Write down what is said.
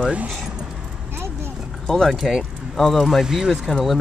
Hold on, Kate. Although my view is kind of limited.